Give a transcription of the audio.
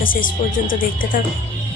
শেষ পর্যন্ত দেখতে থাকো।